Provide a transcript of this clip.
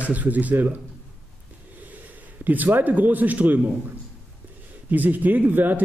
Das für sich selber. Die zweite große Strömung, die sich gegenwärtig